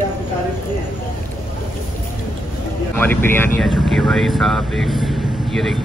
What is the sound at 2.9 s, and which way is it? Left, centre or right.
Speech, centre.